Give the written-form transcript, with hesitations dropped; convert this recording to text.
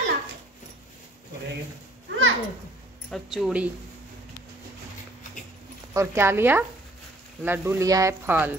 और चूड़ी। और क्या लिया? लड्डू लिया है, फल।